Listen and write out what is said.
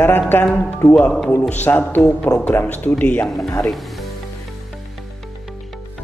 Menyelenggarakan 21 program studi yang menarik.